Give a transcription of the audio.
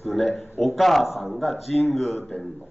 お母さんが神武天皇。